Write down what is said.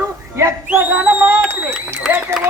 ಯಕ್ಷಗಾನ ಮಾತ್ರ. ಬೇತೆ.